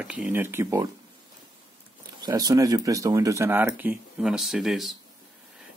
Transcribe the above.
Key in your keyboard. So as soon as you press the Windows and R key, you're gonna see this.